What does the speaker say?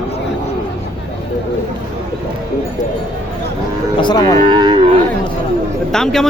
আসসালামু আলাইকুম। দাম কেমন?